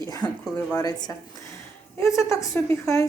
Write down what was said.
коли вариться. І оце так собі хай.